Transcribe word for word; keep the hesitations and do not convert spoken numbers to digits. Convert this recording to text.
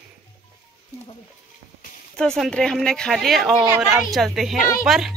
तो संतरे हमने खा लिए और अब चलते हैं ऊपर।